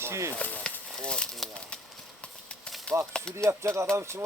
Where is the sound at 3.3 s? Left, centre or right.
Right.